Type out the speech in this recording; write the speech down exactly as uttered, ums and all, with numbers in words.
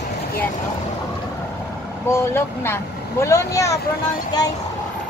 Yan, oh. Bologna. Bologna, pronounce, guys.